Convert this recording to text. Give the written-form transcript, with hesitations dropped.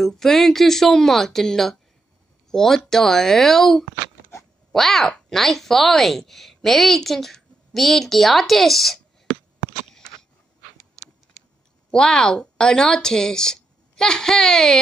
Thank you so much. And what the hell? Wow, nice drawing. Maybe you can be the artist. Wow, an artist. Hey,